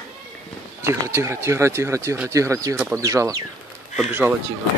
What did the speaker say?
Тигра, тигра, тигра, тигра, тигра, тигра, тигра побежала. Побежала тигра.